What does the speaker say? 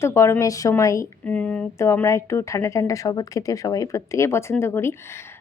তো গরমের সময় তো আমরা একটু ঠান্ডা ঠান্ডা শরবত খেতে সবাই প্রত্যেকেই পছন্দ করি।